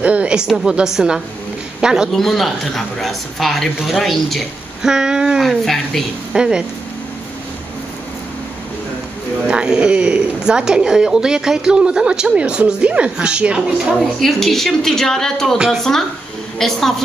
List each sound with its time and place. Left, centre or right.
0.0 s a man's voice: right
2.1 s speech: centre
4.8 s speech: centre
5.4 s speech: centre
6.3 s speech: centre
9.5 s speech: centre
13.9 s a woman's voice: centre